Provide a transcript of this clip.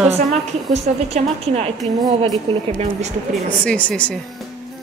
Questa vecchia macchina è più nuova di quello che abbiamo visto prima. Sì.